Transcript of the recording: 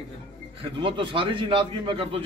खिदमत तो सारी जिन्नात की मैं करता हूँ।